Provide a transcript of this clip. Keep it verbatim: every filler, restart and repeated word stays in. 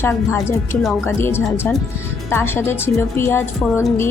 শাক ভাজা, একটু লঙ্কা দিয়ে ঝাল ঝাল, তার সাথে ছিল পেঁয়াজ ফোড়ন দিয়ে।